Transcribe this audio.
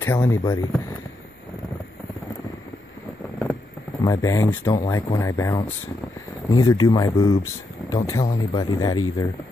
Tell anybody. My bangs don't like when I bounce. Neither do my boobs. Don't tell anybody that either.